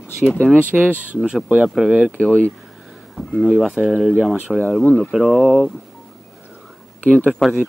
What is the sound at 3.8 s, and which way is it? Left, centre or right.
Speech, centre.